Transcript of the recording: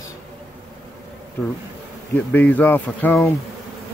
To get bees off a comb.